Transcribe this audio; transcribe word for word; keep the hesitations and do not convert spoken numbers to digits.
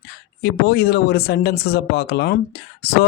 இப்போது இதில் ஒரு சென்டென்சஸை பார்க்கலாம். ஸோ.